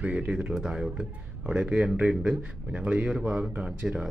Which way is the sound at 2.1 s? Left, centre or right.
Centre.